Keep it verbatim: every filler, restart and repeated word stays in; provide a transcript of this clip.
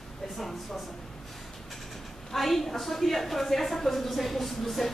Essa situação. Aí, eu só queria trazer essa coisa dos recursos do C.